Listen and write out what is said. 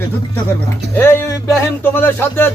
যুদ্ধ করবে না। এই ইব্রাহিম তোমাদের সাথে।